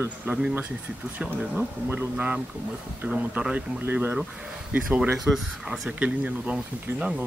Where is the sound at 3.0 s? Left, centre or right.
Right.